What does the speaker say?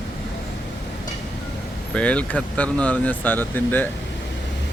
Pearl Qatar എന്ന് പറഞ്ഞ സ്ഥലത്തിന്റെ.